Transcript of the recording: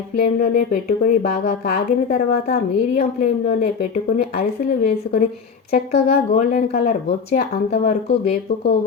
ఫ్లేమ్లోనే పెట్టుకుని బాగా కాగిన తర్వాత మీడియం ఫ్లేమ్లోనే పెట్టుకుని అరిసెలు వేసుకుని చక్కగా గోల్డెన్ కలర్ వచ్చే అంతవరకు వేపుకోవాలి.